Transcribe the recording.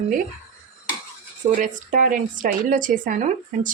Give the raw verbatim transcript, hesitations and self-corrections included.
So restaurant స్టైల్లో చేశాను. And.